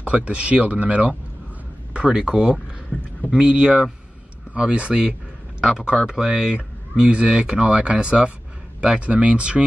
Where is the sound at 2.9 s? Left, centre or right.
Left.